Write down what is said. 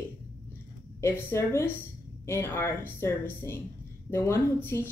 If service and are servicing. The one who teaches.